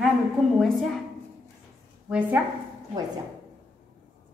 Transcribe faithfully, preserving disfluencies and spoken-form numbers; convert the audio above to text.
هعمل كم واسع واسع واسع.